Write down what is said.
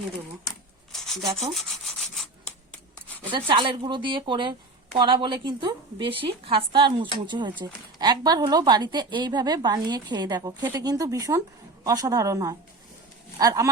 দিয়ে দেবো। দেখো, এটা চালের গুঁড়ো দিয়ে করা বলে কিন্তু বেশি খাস্তা আর মুচমুচে হয়েছে। একবার হলেও বাড়িতে এইভাবে বানিয়ে খেয়ে দেখো, খেতে কিন্তু ভীষণ অসাধারণ হয়। আর আমার।